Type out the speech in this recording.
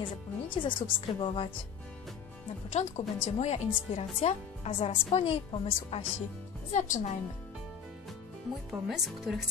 Nie zapomnijcie zasubskrybować. Na początku będzie moja inspiracja, a zaraz po niej pomysł Asi. Zaczynajmy! Mój pomysł, który chcę